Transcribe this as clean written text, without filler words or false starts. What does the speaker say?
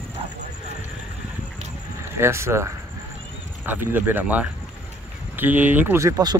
Essa Avenida Beira-Mar, que inclusive passou